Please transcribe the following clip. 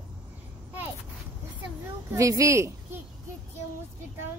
Hey, você viu que Vivi? Que tinha um mosquitão?